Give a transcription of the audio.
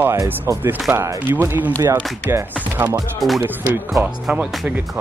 Size of this bag, you wouldn't even be able to guess how much all this food cost. How much do you think it cost?